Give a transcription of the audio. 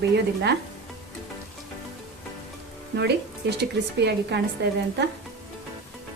ಬೇಯೋದಿಲ್ಲ. ನೋಡಿ, ಎಷ್ಟು ಕ್ರಿಸ್ಪಿಯಾಗಿ ಕಾಣಿಸ್ತಾ ಇದೆ ಅಂತ.